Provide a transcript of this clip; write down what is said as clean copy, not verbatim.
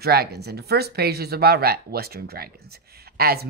Dragons, and the first page is about Western dragons. As